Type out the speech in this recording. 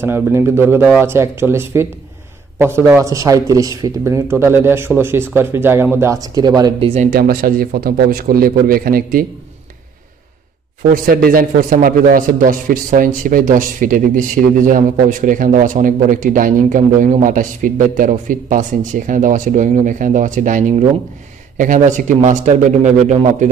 বিল্ডিংটির দৈর্ঘ্য দেওয়া আছে 41 ফিট, প্রস্থ দেওয়া আছে 37 fit. Building total area 1600 square feet জায়গার মধ্যে আজকের এবারের ডিজাইনটি আমরা সাজিয়ে প্রথম প্রবেশ করলে পড়বে এখানে একটি four set design. Four set মাপি দেওয়া আছে 10 fit 6 inch by 10 fit. এদিক দিয়ে সিঁড়ি দিয়ে আমরা প্রবেশ করি, এখানে দেওয়া আছে অনেক বড় একটি dining cum drawing room, 28 feet by 13 feet 5 ইঞ্চি। এখানে দেওয়া আছে ড্রয়িং রুম, এখানে দেওয়া আছে ডাইনিং রুম, এখানে দেওয়া আছে একটি মাস্টার বেডরুম। এই বেডরুম মাপটি।